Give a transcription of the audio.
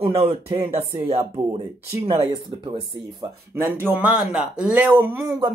Unayotenda sio ya bure. Jina la Yesu lipewe sifa. Na ndio maana leo Mungu.